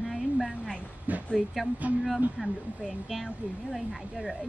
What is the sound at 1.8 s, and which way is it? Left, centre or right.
Speech, right.